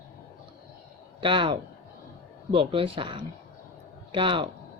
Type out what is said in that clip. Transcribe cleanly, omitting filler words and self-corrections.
9 บวกด้วย 3 9